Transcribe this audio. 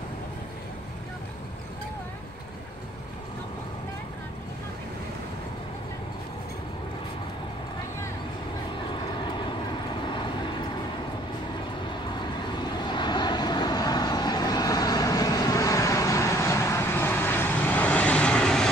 (no speech)